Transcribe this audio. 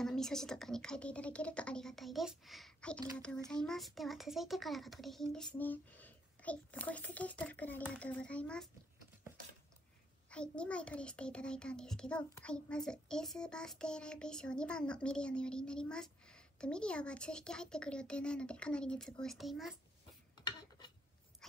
味噌汁とかに変えていただけるとありがたいです。はい、ありがとうございます。では続いてからがトレ品ですね。はい、個室ケースと袋ありがとうございます。はい、2枚トレしていただいたんですけど、はい、まず、エースバースデーライブ衣装2番のミリアのよりになります。ミリアは中引き入ってくる予定ないので、かなり熱望しています。はい。